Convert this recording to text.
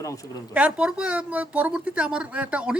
অংশগ্রহণ করেন। এরপর পরবর্তীতে আমার একটা অনেক।